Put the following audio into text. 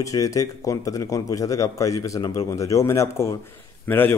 पूछ रहे थे कि कौन, पता नहीं कौन पूछा था कि आपका ईजीपैसा नंबर कौन था। जो मैंने आपको मेरा जो